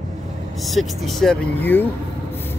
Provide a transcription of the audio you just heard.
67U.